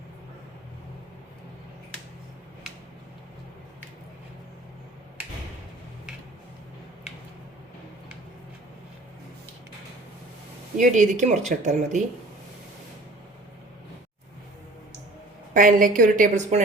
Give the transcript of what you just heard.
ഈ ഒരു രീതിക്ക് മുറിച്ചെടുത്താൽ മതി. പാനിലേക്ക് 1 ടേബിൾ സ്പൂൺ.